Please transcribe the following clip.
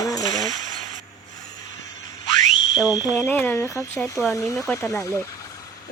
มากเลยครับ แต่ผมแพ้แน่นอนนะครับ ใช้ตัวนี้ไม่ค่อยถนัดเลย